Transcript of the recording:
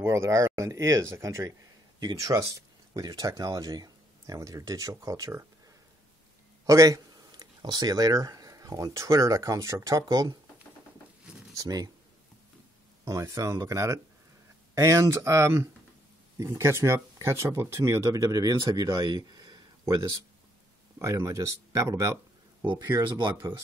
world that Ireland is a country you can trust with your technology and with your digital culture. Okay, I'll see you later on twitter.com/topgold. It's me on my phone looking at it. And you can catch up to me on www.insideview.ie, where this item I just babbled about will appear as a blog post.